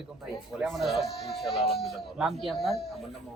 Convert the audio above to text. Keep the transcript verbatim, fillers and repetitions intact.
ভাই, কেমন আছেন? ইনশাআল্লাহ, আলহামদুলিল্লাহ ভালো। নাম কি আপনার? আমার নাম।